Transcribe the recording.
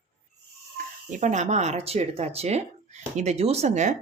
இப்போ நாம் அரைச்சி எடுத்தாச்சு. இந்த ஜூஸுங்க.